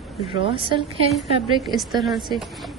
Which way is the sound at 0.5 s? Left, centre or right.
Centre.